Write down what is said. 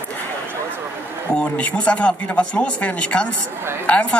Und ich muss einfach wieder was loswerden. Ich kann's einfach